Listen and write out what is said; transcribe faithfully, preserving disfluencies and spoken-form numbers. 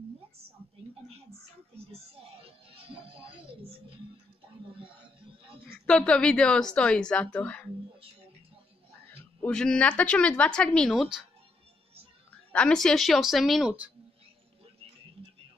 Toto video stojí za to. Už natáčame dvadsať minút. Dáme si ešte osem minút.